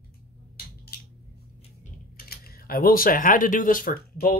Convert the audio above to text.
I will say I had to do this for